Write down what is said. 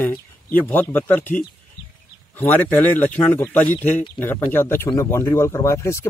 ये बहुत बदतर थी। हमारे पहले लक्ष्मण गुप्ता जी थे नगर पंचायत अध्यक्ष, उन्होंने बाउंड्री वॉल करवाया। फिर इसके